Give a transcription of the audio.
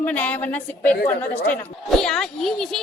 ನ್ಯಾಯವನ್ನ ಸಿಗ್ಬೇಕು ಅನ್ನೋದಷ್ಟೇ ನಮ್ಗೆ. ಈ ವಿಷಯ.